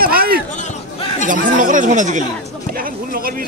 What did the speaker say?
জামখন নকৰে দেখোন আজিকালি।